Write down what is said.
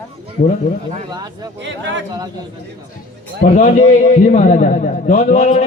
બોલો પ્રધાનજી. જી મહારાજા. નોંધવાળો.